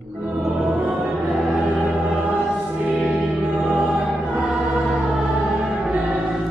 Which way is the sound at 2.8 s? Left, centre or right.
Right.